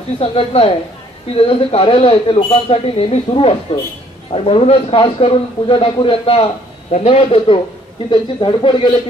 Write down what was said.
अशी संघटना आहे की त्याचं जे कार्यालय आहे ते लोकांसाठी नेहमी सुरू असतं आणि म्हणूनच खास करून पूजा ठाकूर यांना धन्यवाद देतो की त्यांची धडपड गेले.